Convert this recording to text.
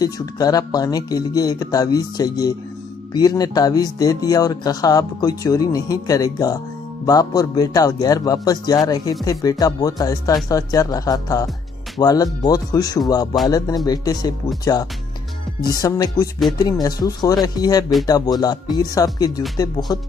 छुटकारा पाने के लिए एक तावीज़ चाहिए। पीर ने तावीज़ दे दिया और कहा, अब कोई चोरी नहीं करेगा। बाप और बेटा घर वापस जा रहे थे। बेटा बहुत आहिस्ता आहिस्ता चल रहा था। वालिद बहुत खुश हुआ। वालिद ने बेटे से पूछा, जिस्म में कुछ बेहतरी महसूस हो रही है? बेटा बोला, पीर साहब के जूते बहुत।